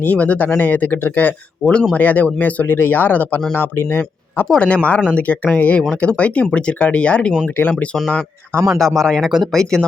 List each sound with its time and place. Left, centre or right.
0.0 s speech: left
2.6 s speech: left
3.5 s speech: left
4.6 s speech: left
7.4 s speech: left
8.5 s a man's voice: right
9.0 s speech: centre